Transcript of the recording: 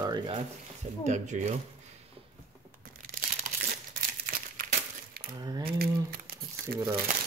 Sorry guys, I said Dugtrio. Alrighty, let's see what else.